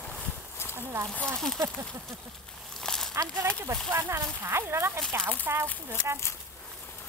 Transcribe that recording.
Anh làm của anh. Anh cứ lấy cái bịch của anh thả vô đó lát em cạo sao cũng được anh.